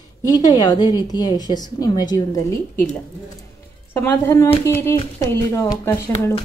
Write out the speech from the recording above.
ಈಗ ಯಾವುದೇ ರೀತಿಯ ಯಶಸ್ಸು ನಿಮ್ಮ ಜೀವನದಲ್ಲಿ ಇಲ್ಲ. ಸಮಾಧಾನವಾಗಿ ಇರಿ. ಕೈಲಿರೋ ಅವಕಾಶಗಳು.